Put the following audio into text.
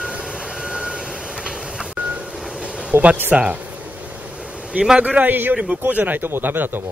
おばっちさん、今ぐらいより向こうじゃないともうダメだと思う。